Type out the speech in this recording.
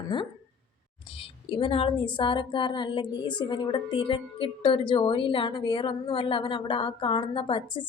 ഇവനാൾ നിസ്സാരക്കാരനല്ല ഗീസ്. ഇവനിവിടെ തിരക്കിട്ടൊരു ജോലിയിലാണ്. വേറൊന്നുമല്ല, അവൻ അവിടെ ആ കാണുന്ന പച്ച.